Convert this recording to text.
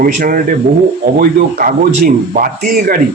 কমিশনারেটে বহু অবৈধ কাগজহীন বাতিল গাড়ি।